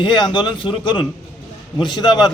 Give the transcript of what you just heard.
हे आंदोलन सुरू करून मुर्शिदाबाद.